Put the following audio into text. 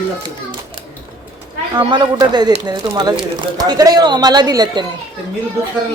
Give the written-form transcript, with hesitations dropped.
आम्हाला कुठं ते देत नाही, तुम्हालाच देतात. तिकडे येऊ नका, मला दिलेत त्यांनी.